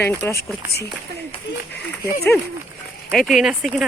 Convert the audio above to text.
Train cross করছি, দেখছেন এই ট্রেন আসছে কিনা।